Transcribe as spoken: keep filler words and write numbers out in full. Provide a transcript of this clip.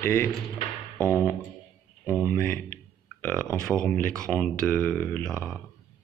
Et on, on met, euh, on forme l'écran de la.